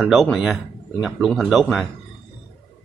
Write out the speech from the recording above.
Thanh đốt này nha, để nhập luôn thanh đốt này.